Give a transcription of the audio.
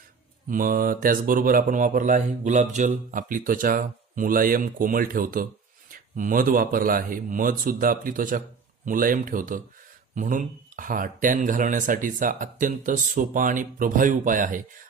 मग त्याचबरोबर आपण वापरला आहे गुलाबजल, आपली त्वचा मुलायम कोमल ठेवतं. मध वापरला आहे, मधसुद्धा आपली त्वचा मुलायम ठेवतं. म्हणून हा टॅन घालवण्यासाठीचा अत्यंत सोपा आणि प्रभावी उपाय आहे.